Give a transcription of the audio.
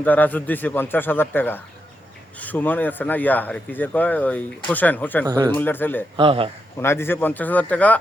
রাজুর দিছে 50,000 টাকা। সুমন আছে না, ইয়া আরে কি যে কয় ওই হোসেন, হোসেন কলিমুল্লার ছেলে, হ্যাঁ হ্যাঁ, ওনার দিছে 50,000 টাকা।